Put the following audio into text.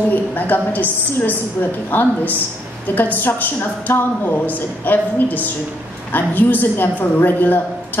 My government is seriously working on this, the construction of town halls in every district and using them for regular